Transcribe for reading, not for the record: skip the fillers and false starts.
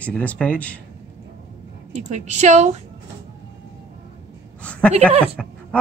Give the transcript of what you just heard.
You to this page. You click show. Look at that.